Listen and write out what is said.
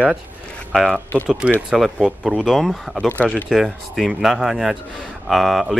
A toto tu je celé pod prúdom a dokážete s tým naháňať a